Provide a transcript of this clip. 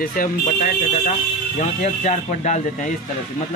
जैसे हम बताए थे डाटा, यहाँ एक चार पर डाल देते हैं इस तरह से, मतलब।